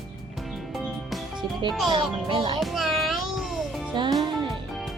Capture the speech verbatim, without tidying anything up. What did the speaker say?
ชิ้นเล็กน้ำมันไม่ไหล ไง ใช่